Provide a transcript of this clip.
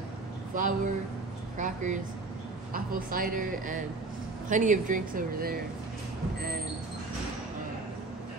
Flour, crackers, apple cider, and plenty of drinks over there. And